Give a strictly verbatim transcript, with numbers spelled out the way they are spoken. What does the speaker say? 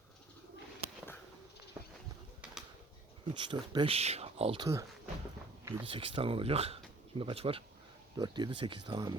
üç, dört, beş, altı, yedi, sekiz tane olacak. Şimdi kaç var? dört, yedi, sekiz, tamam.